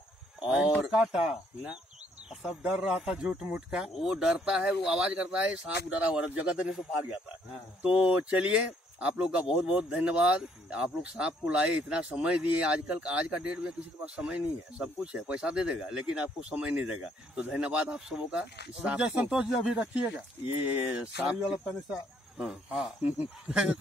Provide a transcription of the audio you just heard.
और काटा ना, सब डर रहा था झूठ मूठ का। वो डरता है, वो आवाज करता है, सांप डरा हुआ जगह देने से भाग जाता है। तो चलिए, आप लोग का बहुत बहुत धन्यवाद। आप लोग सांप को लाए, इतना समय दिए। आजकल आज का डेट में किसी के पास समय नहीं है, सब कुछ है, पैसा दे देगा लेकिन आपको समय नहीं देगा। तो धन्यवाद आप सबों का। इस सांप को संतोष जी अभी रखिएगा ये सांप वाला तनी सा। हाँ।